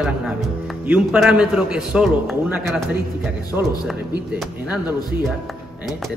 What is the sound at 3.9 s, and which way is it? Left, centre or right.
Speech, centre.